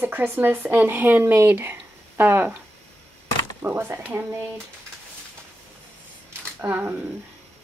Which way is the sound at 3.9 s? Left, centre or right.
Right.